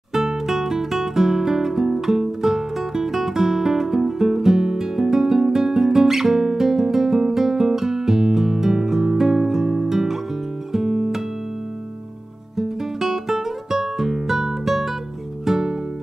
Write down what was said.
(no speech)